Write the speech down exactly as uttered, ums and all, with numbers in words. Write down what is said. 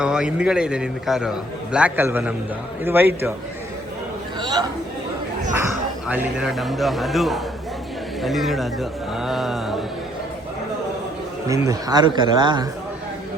ಹಿಂದ್ಗಡೆ ಇದೆ ನಿನ್ನ ಕಾರು. ಬ್ಲ್ಯಾಕ್ ಅಲ್ವಾ ನಮ್ದು? ಇದು ವೈಟು. ಅಲ್ಲಿದೆ ನೋಡಿ ನಮ್ದು ಅದು. ಅಲ್ಲಿದೆ ನೋಡು ಅದು. ಹಾಂ, ನಿಂದು ಆರು ಕಾರ.